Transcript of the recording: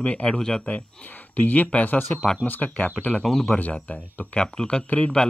में ऐड हो जाता है। तो ये पैसा से पार्टनर्स का कैपिटल अकाउंट बढ़ जाता है, तो कैपिटल का क्रेडिट बैलेंस।